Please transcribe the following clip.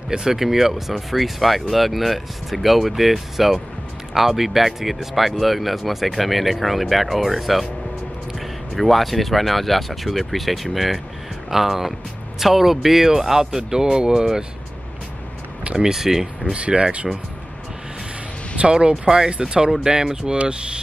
Is hooking me up with some free spike lug nuts to go with this. So I'll be back to get the spike lug nuts once they come in. They're currently back ordered. So if you're watching this right now, Josh, I truly appreciate you, man. Total bill out the door was, let me see the actual total price. The total damage was